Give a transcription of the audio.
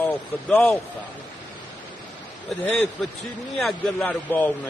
داخه. وت حیف چی نییه گلر بانه.